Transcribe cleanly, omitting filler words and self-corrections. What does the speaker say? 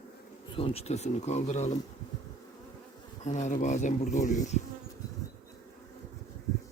Son çıtasını kaldıralım. Anarı bazen burada oluyor.